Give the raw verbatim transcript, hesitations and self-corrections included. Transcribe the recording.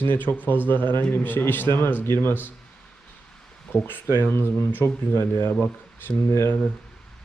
İçine çok fazla herhangi bir şey işlemez, girmez. Kokusu da yalnız bunun çok güzel ya bak. Şimdi yani.